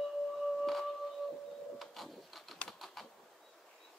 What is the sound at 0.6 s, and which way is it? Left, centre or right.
Music, centre.